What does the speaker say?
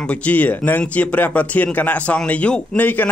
ម្ពុជា និងជាព្រះប្រធានគណៈសង្ឃនាយកនៃគ